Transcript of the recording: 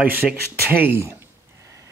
06T.